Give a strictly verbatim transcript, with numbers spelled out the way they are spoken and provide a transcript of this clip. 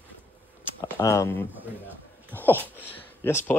Um, I'll bring it out. Oh, yes, please.